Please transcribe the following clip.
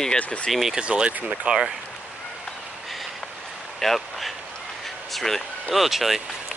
You guys can see me because the lights from the car. Yep. It's really a little chilly.